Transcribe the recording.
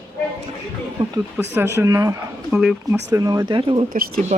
Отут посаджено оливку маслинове дерево, теж ці.